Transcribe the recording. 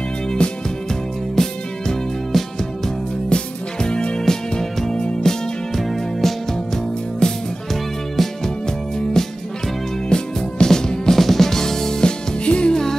Here.